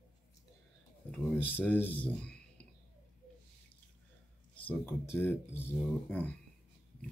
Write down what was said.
96, sans compter 01.